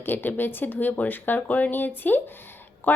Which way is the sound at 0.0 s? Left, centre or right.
Left.